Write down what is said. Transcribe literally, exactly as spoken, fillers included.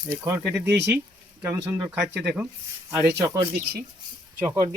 এই খড় কেটে দিয়েছি, কেমন সুন্দর খাচ্ছে দেখুন। আর এই চকর দিচ্ছি, চকর।